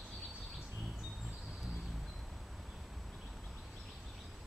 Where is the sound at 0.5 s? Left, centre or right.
Centre.